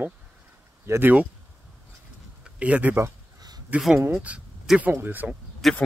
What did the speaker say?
Il y a des hauts et il y a des bas. Des fois on monte, des fois on descend, des fois.